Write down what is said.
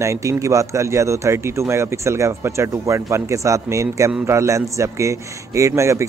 19 की बात कर लिया तो 32 मेगापिक्सल का अपर्चर 2.1 के साथ main camera lens, जबकि 8 मेगापिक्सल।